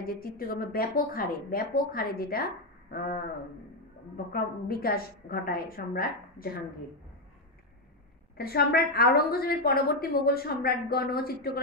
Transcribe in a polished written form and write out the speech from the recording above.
যে চিত্রকর্ম ব্যাপক হারে যেটা বিকাশ ঘটায় সম্রাট জাহাঙ্গীর। তাহলে সম্রাট আওরঙ্গজেবের পরবর্তী মোগল সম্রাটগণও চিত্রকলা।